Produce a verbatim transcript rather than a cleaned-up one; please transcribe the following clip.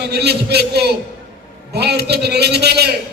ನಿಲ್ಲಿಸಬೇಕು. ಭಾರತದ ನೆಲದ ಮೇಲೆ.